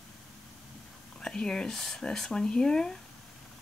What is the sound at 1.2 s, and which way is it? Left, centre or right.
Speech, centre.